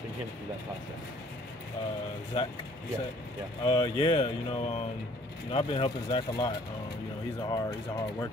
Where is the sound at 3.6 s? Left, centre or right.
Centre.